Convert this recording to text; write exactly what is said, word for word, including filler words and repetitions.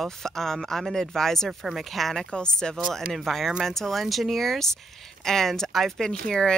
Um, I'm an advisor for mechanical, civil, and environmental engineers, and I've been here.